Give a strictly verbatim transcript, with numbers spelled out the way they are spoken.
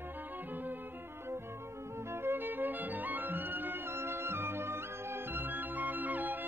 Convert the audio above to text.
(no speech)